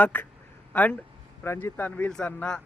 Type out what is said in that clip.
And Ranjith on wheels అన్న.